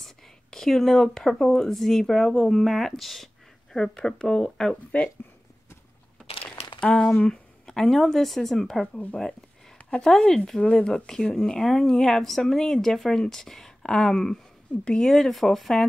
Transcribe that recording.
Cute little purple zebra will match her purple outfit. I know this isn't purple, but I thought it'd really look cute. And Erin, you have so many different beautiful,